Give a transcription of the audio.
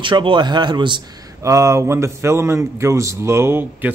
Trouble I had was when the filament goes low, gets